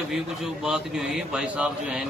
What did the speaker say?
अभी कुछ बात नहीं हुई, भाई साहब जो है।